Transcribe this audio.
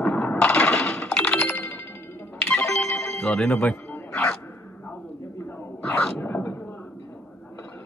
Giờ đến là mình.